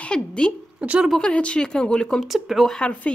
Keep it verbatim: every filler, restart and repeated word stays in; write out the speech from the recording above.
حدي تجربوا غير هادشي اللي كنقول لكم، تبعوا حرفيا.